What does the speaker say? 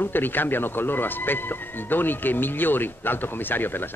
Salute ricambiano col loro aspetto i doni che migliori l'Alto Commissario per la